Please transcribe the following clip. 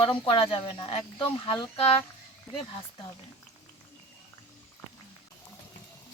গরম করা যাবে না, একদম হালকা করে ভাজতে হবে।